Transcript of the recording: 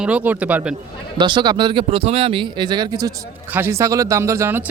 সংগ্রহ করতে পারবেন। দর্শক, আপনাদেরকে প্রথমে আমি এই জায়গার কিছু খাসি ছাগলের দাম দর জানানোর।